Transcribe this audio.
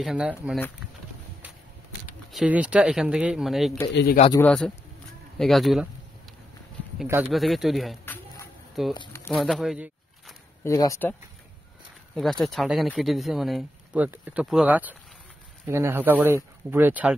এখানে মানে সেই জিনিসটা এখান থেকেই, মানে এই যে গাছগুলো আছে, এই গাছগুলো থেকে তৈরি হয়। তো তোমরা দেখো এই যে গাছটা, এই গাছটার ছালটা এখানে কেটে দিছে, মানে পুরো একটা পুরো গাছ এখানে হালকা করে উপরে ছাল।